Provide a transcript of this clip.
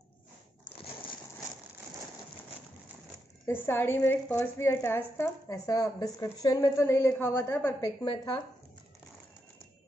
इस साड़ी में एक पर्स भी अटैच था, ऐसा डिस्क्रिप्शन में तो नहीं लिखा हुआ था पर पिक में था।